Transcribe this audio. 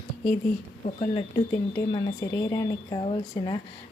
ఇది ఒక లడ్డు తింటే మన శరీరానికి కావలసిన.